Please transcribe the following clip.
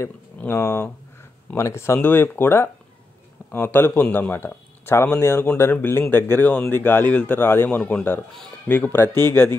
మనకి సందు వైపు కూడా తలుపు ఉందన్నమాట. చాలామంది ఏమనుకుంటారు, బిల్డింగ్ దగ్గరగా ఉంది గాలి వెళ్తే రాదేమో అనుకుంటారు. మీకు ప్రతి గది.